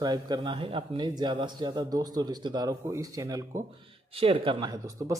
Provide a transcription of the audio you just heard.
करना है, अपने ज़्यादा से ज़्यादा दोस्त और रिश्तेदारों को इस चैनल को शेयर करना है दोस्तों। बस।